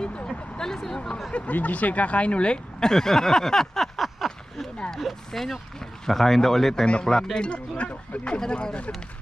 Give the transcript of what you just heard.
Did you say kakain ulit? Kakain daw ulit, 10 o'clock.